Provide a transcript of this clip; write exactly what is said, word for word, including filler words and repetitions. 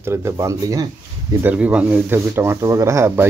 तरह इधर बांध लिए हैं, इधर भी बांध, इधर भी टमाटर वगैरह है। बाइक।